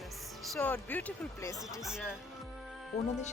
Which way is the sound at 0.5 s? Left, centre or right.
Centre.